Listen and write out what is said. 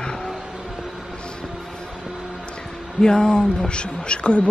Jao, bože, bože, koje